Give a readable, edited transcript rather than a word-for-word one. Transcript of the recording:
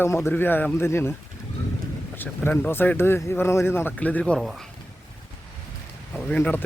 അതൊരു വ്യായാമം തന്നെയാണ്. പക്ഷെ ഇപ്പോൾ 2 ദിവസമായിട്ട് ഈ പറഞ്ഞ മാതിരി നടക്കലിത്തിരി കുറവാണ്. അപ്പോൾ വീണ്ടും അടുത്ത.